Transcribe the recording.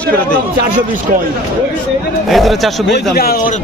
করে দিই। 420 কয়। এই দুটো 420 দাম বলছে।